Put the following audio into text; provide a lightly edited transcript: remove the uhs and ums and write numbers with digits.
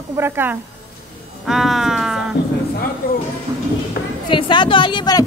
Por acá. Ah. Sensato. Sensato, alguien para que.